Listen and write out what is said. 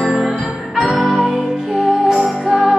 I can't.